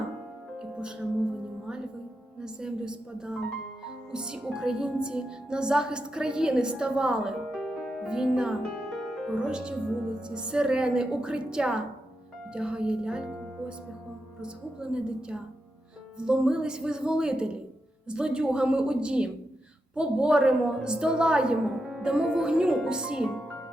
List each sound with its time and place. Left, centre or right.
0.6 s music: centre
2.4 s music: centre
7.5 s music: centre
9.0 s music: centre
9.3 s music: centre
12.5 s speech: centre
14.4 s music: centre
21.8 s speech: centre
22.9 s music: centre